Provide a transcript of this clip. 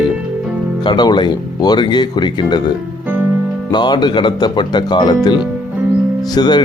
கடவுளையும் ஒருங்கே குறிக்கின்றது. நாடு கடத்தப்பட்ட காலத்தில்.